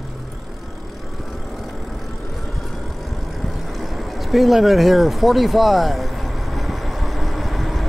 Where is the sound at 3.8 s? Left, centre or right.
Centre.